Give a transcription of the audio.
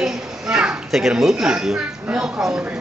Taking a movie of you. Milk all over.